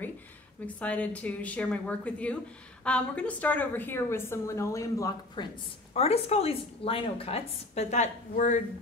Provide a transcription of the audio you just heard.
I'm excited to share my work with you. We're going to start over here with some linoleum block prints. Artists call these linocuts, but that word